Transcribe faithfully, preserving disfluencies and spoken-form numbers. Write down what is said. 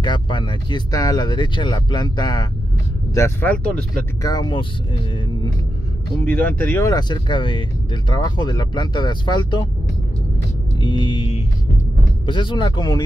Acapan. Aquí está a la derecha la planta de asfalto. Les platicábamos en un video anterior acerca de, del trabajo de la planta de asfalto, y pues es una comunidad.